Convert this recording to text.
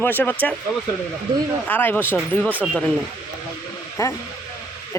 বয়সের বাচ্চা? 2.5 বছর, 2 বছর ধরেন না। হ্যাঁ।